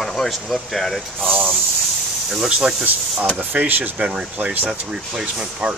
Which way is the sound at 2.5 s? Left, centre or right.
Centre.